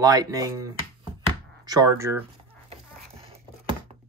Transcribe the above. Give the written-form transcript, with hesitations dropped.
Lightning charger.